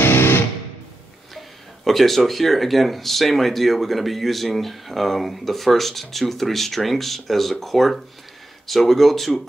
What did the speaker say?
Okay, so here again, same idea. We're going to be using the first 2-3 strings as a chord. So we go to